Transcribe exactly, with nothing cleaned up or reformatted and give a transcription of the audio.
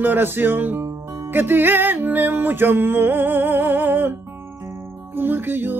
Una oración que tiene mucho amor, como el que yo.